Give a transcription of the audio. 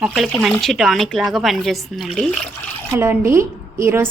మొక్కలకి మంచి టానిక్ లాగా పనిచేస్తుందండి. హలో అండి, ఈరోజు.